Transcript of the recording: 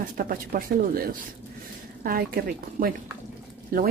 Hasta para chuparse los dedos. Ay, qué rico. Bueno, lo voy